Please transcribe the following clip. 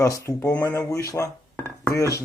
Ступа у мене вийшла. Теж.